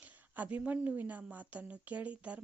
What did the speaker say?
ಅಭಿಮನ್ಯುವಿನ ಮಾತನ್ನು ಕೇಳಿ.